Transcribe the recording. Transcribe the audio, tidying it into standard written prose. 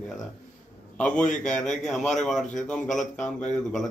गया था। अब वो ये कह रहे हैं कि हमारे वार्ड से तो हम गलत काम करेंगे तो गलत।